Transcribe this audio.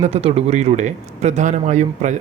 ഇന്നത്തെ തൊടുകുറിയിലൂടെ പ്രധാനമായും